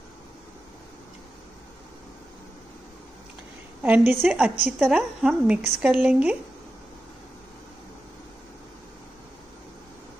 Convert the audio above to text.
And इसे अच्छी तरह हम मिक्स कर लेंगे।